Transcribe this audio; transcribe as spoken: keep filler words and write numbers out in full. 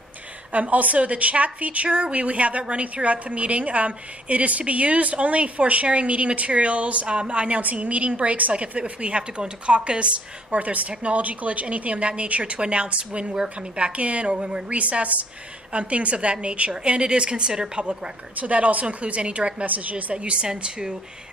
Um, also, the chat feature, we, we have that running throughout the meeting. Um, it is to be used only for sharing meeting materials, um, announcing meeting breaks, like if, if we have to go into caucus or if there's a technology glitch, anything of that nature, to announce when we're coming back in or when we're in recess, um, things of that nature. And it is considered public record. So that also includes any direct messages that you send to